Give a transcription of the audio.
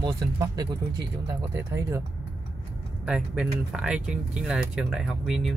Motion Park đây cô chú anh chị chúng ta có thể thấy được. Đây, bên phải chính là trường đại học VinUni.